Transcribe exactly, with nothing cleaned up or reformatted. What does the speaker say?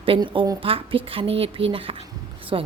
เป็นองค์พระพิฆเนศพี่นะคะสวย